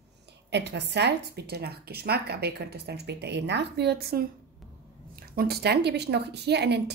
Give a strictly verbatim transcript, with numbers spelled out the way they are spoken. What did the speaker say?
Etwas Salz, bitte nach Geschmack, aber ihr könnt es dann später eh nachwürzen. Und dann gebe ich noch hier einen